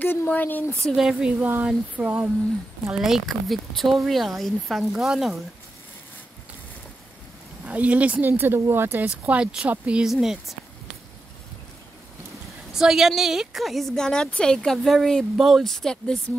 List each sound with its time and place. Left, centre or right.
0.0 s speech: left
0.9 s speech: centre
1.4 s speech: right
2.9 s a woman's voice: centre
7.6 s speech: centre
8.3 s speech: right
9.2 s speech: centre
10.0 s a woman's voice: centre
12.7 s a woman's voice: centre
15.6 s speech: centre